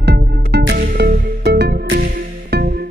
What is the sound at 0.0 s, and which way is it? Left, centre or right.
Music, right.